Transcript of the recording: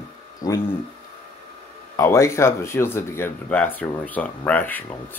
When I wake up, it's usually to go to the bathroom or something rational.